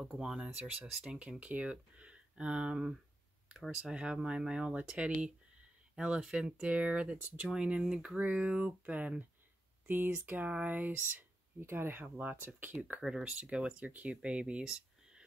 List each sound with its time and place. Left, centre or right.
0.0 s speech: centre
0.4 s speech: right
7.4 s speech: centre
8.2 s speech: right
11.6 s speech: right
13.0 s speech: centre